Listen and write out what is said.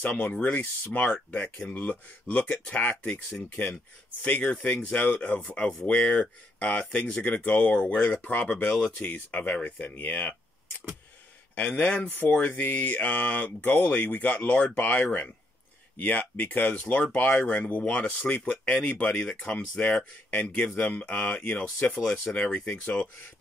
Someone really smart that can look at tactics and can figure things out of where things are going to go or where the probabilities of everything. Yeah. And then for the goalie, we got Lord Byron. Yeah, because Lord Byron will want to sleep with anybody that comes there and give them, syphilis and everything. So